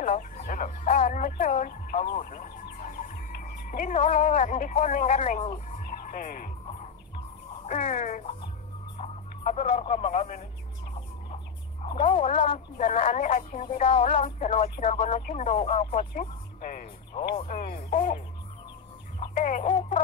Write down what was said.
Hello. Hello. Ah, ndi matsheloni. Avhuḓi. Ndi nṋe houḽa we vha ri ndi foune nga na nnyi? Ee. Ape ra ri khou amba nga mini? Nga houḽa musidzana ane a tshimbila, houḽa musidzana wa Tshilambo no tshindo Mpho. Ee. Oh, ee. Ee, u.